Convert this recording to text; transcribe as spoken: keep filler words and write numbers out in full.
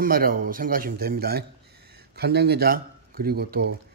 말이라고 생각하시면 됩니다. 간장게장 그리고 또.